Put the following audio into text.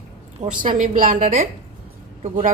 Oats আমি ব্লেন্ডারে একটু গুঁড়া।